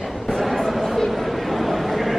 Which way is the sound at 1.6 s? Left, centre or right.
Centre.